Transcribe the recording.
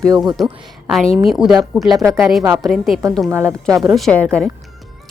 उपयोग होतो आणि मी उद्या कुठल्या प्रकारे वापरेन ते पण तुम्हाला बरोबर शेअर करेन.